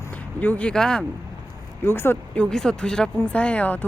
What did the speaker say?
여기가 여기서 도시락 봉사해요.